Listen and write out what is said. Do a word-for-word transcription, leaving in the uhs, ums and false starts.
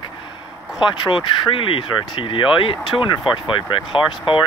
Quattro three litre T D I, two hundred forty-five brake horsepower.